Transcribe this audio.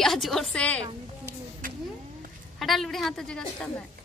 जोर से। हटा लुड़े हाथ जगह तब।